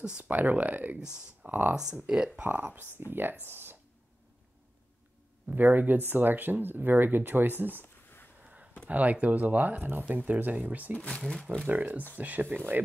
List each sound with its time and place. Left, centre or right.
0.2 s speech: right
0.9 s speech: centre
1.5 s speech: right
1.8 s speech: centre
2.4 s speech: right
5.5 s speech: right
7.8 s a sound: left
8.8 s speech: right
11.1 s speech: centre
11.6 s speech: right